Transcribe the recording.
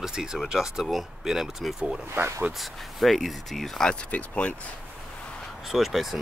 The seats are adjustable, being able to move forward and backwards. Very easy to use ISOFIX points. Storage space in